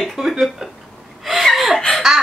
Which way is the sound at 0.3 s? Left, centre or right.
Centre.